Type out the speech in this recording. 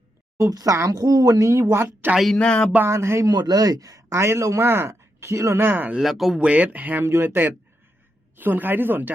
สรุป3คู่วันนี้วัดใจหน้าบ้านให้หมดเลยไอโรมาคิโรนาแล้วก็เวสต์แฮมยูไนเต็ด ส่วนใครที่สนใจ